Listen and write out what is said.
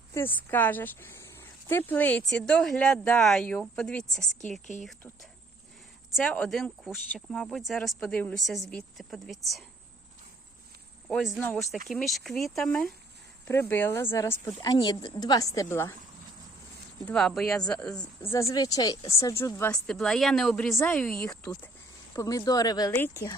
Ти скажеш. Теплиці доглядаю. Подивіться, скільки їх тут. Це один кущик, мабуть, зараз подивлюся звідти, подивіться. Ось знову ж таки між квітами прибила. Зараз А ні, два стебла. Два, бо я зазвичай саджу два стебла. Я не обрізаю їх тут. Помідори великі.